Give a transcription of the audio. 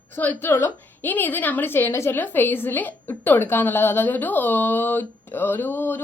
So ഇത്രയുള്ളൂ. ഇനി ഇത് നമ്മൾ ചെയ്യേണ്ട വെച്ചാൽ ഫേസിൽ ഇട്ട് കൊടുക്കുക എന്നുള്ളത്. അതായത് ഒരു ഒരു ഒരു